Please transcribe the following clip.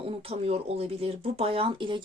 Unutamıyor olabilir. Bu bayan ile.